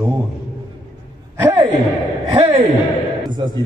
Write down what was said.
Hey, hey! Das ist die.